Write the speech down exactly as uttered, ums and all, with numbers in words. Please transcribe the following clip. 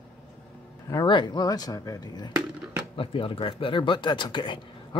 All right, well, that's not bad either. Like the autograph better, but that's okay.